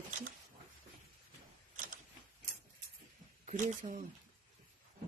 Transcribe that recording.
그래서.